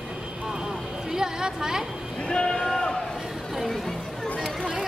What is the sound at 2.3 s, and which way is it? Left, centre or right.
Speech, left.